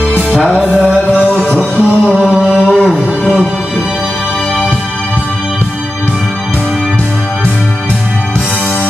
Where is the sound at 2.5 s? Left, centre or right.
Centre.